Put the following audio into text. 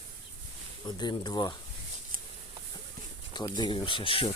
Один, два. Подивимося, що.